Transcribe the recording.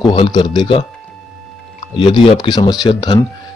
को हल कर देगा। यदि आपकी समस्या धन